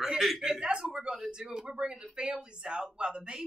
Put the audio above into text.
If that's what we're going to do, and we're bringing the families out while the baby.